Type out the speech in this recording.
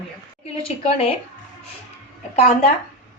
Kilo chicken आहे, कांदा.